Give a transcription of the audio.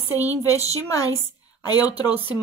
A investir mais. Aí eu trouxe.